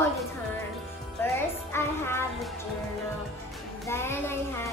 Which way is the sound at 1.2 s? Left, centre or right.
Centre.